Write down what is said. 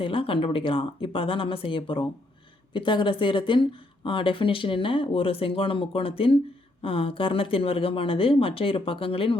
கண்டுபிடிக்கலாம். இப்போ அதான் நம்ம செய்ய போகிறோம். பித்தாகரஸ் தியரத்தின் டெஃபினிஷன் என்ன? ஒரு செங்கோண முக்கோணத்தின் கர்ணத்தின் வர்க்கமானது மற்ற இரு பக்கங்களின்